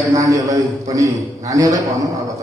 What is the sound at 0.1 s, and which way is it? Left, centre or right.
A man's voice, right.